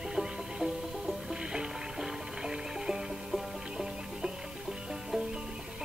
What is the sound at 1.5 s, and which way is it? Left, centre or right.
Music, centre.